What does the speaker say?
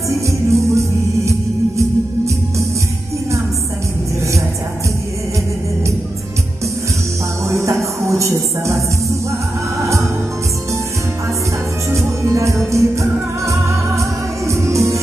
И любви, и нам самим держать ответ. Порой так хочется вас звать, оставь чужой далекий край.